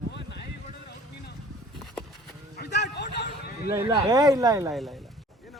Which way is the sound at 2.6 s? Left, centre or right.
Left.